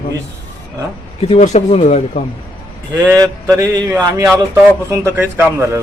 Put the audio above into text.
20 हं? किती वर्षापासून राहिलं काम? हे तरी आम्ही आलो तेव्हापासून तर काहीच काम झालेलं.